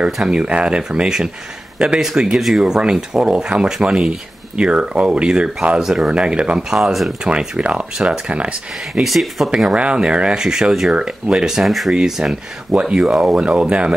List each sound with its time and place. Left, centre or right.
0.0 s speech: centre
2.6 s speech: centre
5.9 s speech: centre
6.8 s speech: centre
7.2 s speech: centre
9.0 s speech: centre
9.8 s speech: centre